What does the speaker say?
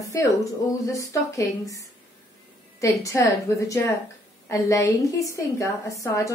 Filled all the stockings, then turned with a jerk, and laying his finger aside.